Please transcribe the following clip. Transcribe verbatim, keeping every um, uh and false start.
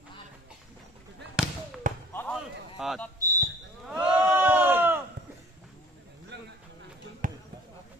Hot.